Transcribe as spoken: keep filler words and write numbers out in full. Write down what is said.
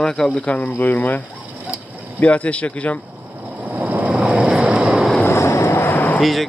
Bana kaldı karnımı doyurmaya. Bir ateş yakacağım. Yiyecek.